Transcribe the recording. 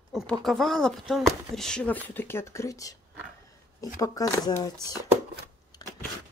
Упаковала, потом решила все-таки открыть и показать.